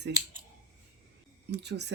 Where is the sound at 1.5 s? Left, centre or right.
Right.